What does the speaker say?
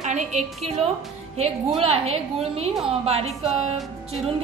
आणि 1 किलो हे गूळ आहे. गूळ मी बारीक चिरून.